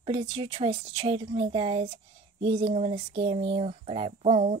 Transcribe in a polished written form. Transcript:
But it's your choice to trade with me, guys. If you think I'm going to scam you, but I won't.